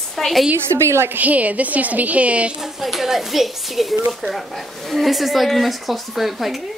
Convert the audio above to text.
It used to be like here. This used to be here. You had to like go like this to get your locker out. Right. This is like the most claustrophobic, like.